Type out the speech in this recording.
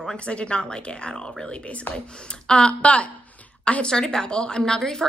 One because I did not like it at all, really, basically. But I have started Babel. I'm not very far